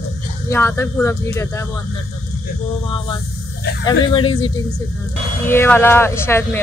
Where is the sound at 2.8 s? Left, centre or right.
Centre.